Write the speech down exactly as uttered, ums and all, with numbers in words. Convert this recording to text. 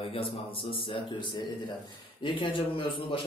yazmağınızı sizə tövsiyə edirəm. İlk öncə bu mövzunu başa